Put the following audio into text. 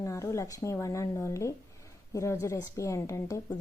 Lakshmi one and only. ఈరోజు recipe ఏంటంటే